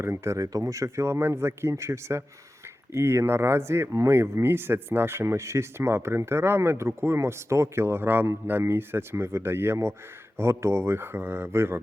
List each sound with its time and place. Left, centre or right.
0.0 s speech: right